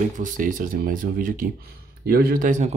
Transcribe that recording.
Bem com vocês, trazendo mais um vídeo aqui. E hoje eu estou ensinando.